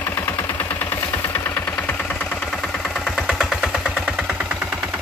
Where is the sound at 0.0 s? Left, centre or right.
Left.